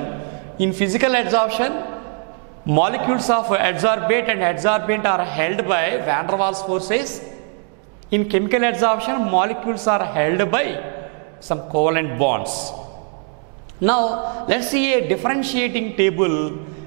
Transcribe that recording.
In physical adsorption, molecules of adsorbate and adsorbent are held by van der Waals forces. In chemical adsorption, molecules are held by some covalent bonds. Now let's see a differentiating table.